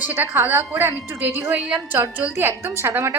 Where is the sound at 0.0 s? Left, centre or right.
Right.